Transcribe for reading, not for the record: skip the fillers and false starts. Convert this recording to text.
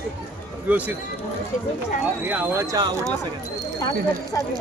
व्यवस्थित. हे आवळा चहा आवडला सगळ्यांना. छान प्रतिसाद.